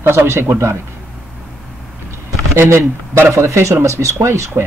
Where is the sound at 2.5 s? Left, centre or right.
Right.